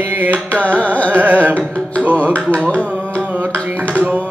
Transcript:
సోకోర్చి.